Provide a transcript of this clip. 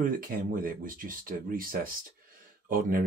That came with it was just a recessed ordinary